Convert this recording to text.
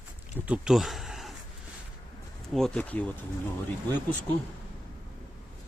Тобто, отакий от у нього рік випуску.